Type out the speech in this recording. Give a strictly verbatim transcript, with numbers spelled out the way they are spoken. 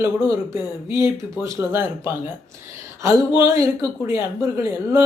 கூட ஒரு விஐபி போஸ்ட்டில் தான் இருப்பாங்க. அதுபோல் இருக்கக்கூடிய அன்பர்கள் எல்லா.